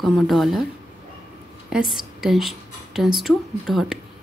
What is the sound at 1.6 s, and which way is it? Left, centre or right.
A woman's voice, centre.